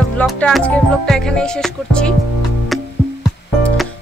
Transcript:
আজকের ব্লগটা এখানেই শেষ করছি।